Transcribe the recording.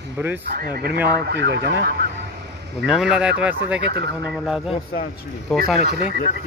100 1600 ekan. Bu nomerlarni aytib bersangiz aka, telefon nomerlarini. 93lik. 93lik.